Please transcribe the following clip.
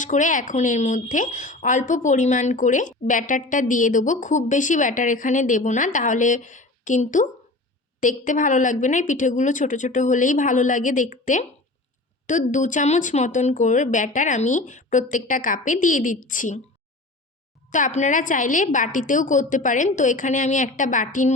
করে এখন এর মধ্যে অল্প পরিমাণ করে ব্যাটারটা দিয়ে দেবো। খুব বেশি ব্যাটার এখানে দেবো না, তাহলে কিন্তু দেখতে ভালো লাগবে না। এই পিঠেগুলো ছোটো ছোটো হলেই ভালো লাগে দেখতে। তো 2 চামচ মতন করে ব্যাটার আমি প্রত্যেকটা কাপে দিয়ে দিচ্ছি। তো আপনারা চাইলে বাটিতেও করতে পারেন। তো এখানে আমি একটা বাটির